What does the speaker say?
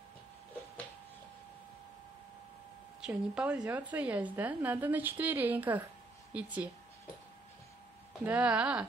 Че, не ползется Ясь, да? Надо на четвереньках идти. Да.